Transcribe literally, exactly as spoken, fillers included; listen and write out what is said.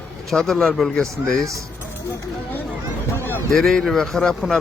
Çadırlar bölgesindeyiz. Ereğli ve Karapınar.